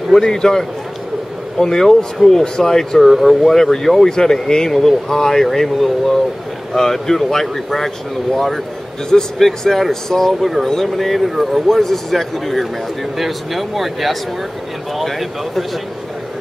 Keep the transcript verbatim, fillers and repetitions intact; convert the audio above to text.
What are you talking? On the old school sights or, or whatever, you always had to aim a little high or aim a little low uh, due to light refraction in the water. Does this fix that or solve it or eliminate it, or, or what does this exactly do here, Matthew? There's no more guesswork involved Okay. in bow fishing.